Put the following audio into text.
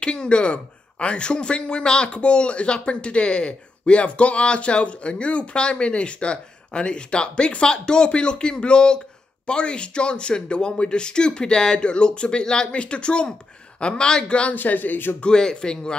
Kingdom, and something remarkable has happened today. We have got ourselves a new Prime Minister, and it's that big fat dopey looking bloke, Boris Johnson, the one with the stupid hair that looks a bit like Mr. Trump. And my gran says it's a great thing, right?